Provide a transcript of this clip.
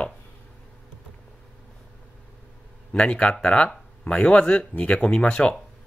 う。何かあったら迷わず逃げ込みましょう。